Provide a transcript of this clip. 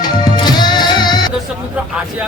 દર્શક મિત્રો, આજે.